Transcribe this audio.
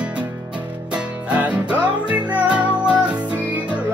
And only now I see the